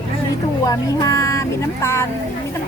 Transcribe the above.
มีถั่ว มีงา มีน้ำตาล มีน้ำ